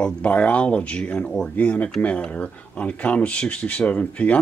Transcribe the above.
Of biology and organic matter on Comet 67P.